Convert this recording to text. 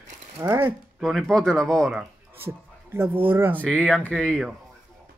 Eh? Tuo nipote lavora. Sì, lavora. Sì, anche io.